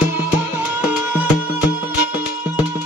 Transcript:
(no speech)